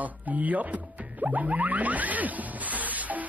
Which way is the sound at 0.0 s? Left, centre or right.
Right.